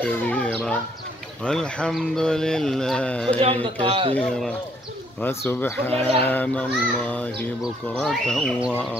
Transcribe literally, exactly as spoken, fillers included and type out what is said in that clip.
كبيرا والحمد لله كثيرا وسبحان الله بكرة.